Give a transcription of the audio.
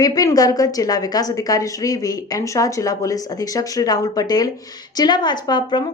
વિપિન ગર્ગ, જિલ્લા વિકાસ અધિકારી શ્રી વી.એન. શાહ, જિલ્લા પોલીસ અધિક્ષક શ્રી રાહુલ પટેલ, જિલ્લા ભાજપા પ્રમુખ.